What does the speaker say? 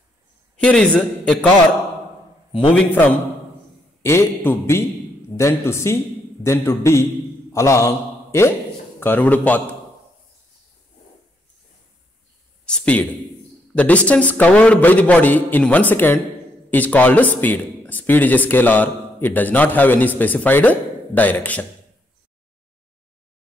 Here is a car moving from A to B, then to C, then to D along a curved path. Speed. The distance covered by the body in 1 second is called speed. Speed is a scalar. It does not have any specified direction.